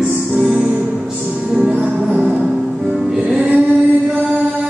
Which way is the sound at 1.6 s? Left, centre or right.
Right.